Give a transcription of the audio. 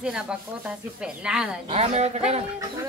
Sí, la pacota así pelada. Hágame otra cara.